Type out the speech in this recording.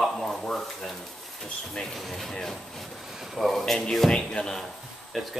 Lot more work than just making it new. Well, And you ain't gonna, it's